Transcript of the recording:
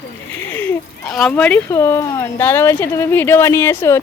আমারই ফোন। দাদা বলছে তুমি ভিডিও বানিয়ে এসো।